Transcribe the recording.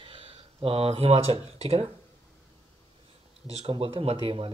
हिमाचल, ठीक है ना, जिसको हम बोलते हैं मध्य हिमालय।